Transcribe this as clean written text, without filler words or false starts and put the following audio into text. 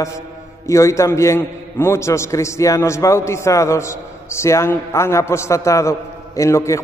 Y hoy también muchos cristianos bautizados se han apostatado en lo que